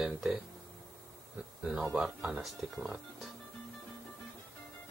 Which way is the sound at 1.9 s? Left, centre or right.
Centre.